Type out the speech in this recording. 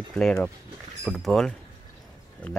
Player of football.